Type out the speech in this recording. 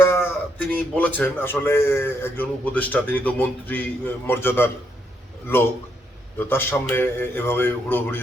তিনি বলেছেন, আসলে একজন উপদেষ্টা, তিনি তো মন্ত্রী মর্যাদার লোক, তো তার সামনে এভাবে হুড়োহুড়ি।